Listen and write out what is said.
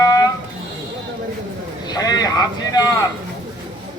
সেই হাসিনার।